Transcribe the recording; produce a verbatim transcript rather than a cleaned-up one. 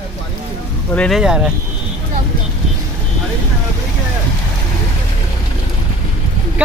वो लेने जा रहा है।